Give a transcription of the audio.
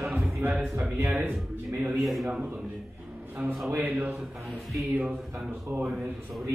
Los festivales familiares de mediodía, digamos, donde están los abuelos, están los tíos, están los jóvenes, los sobrinos.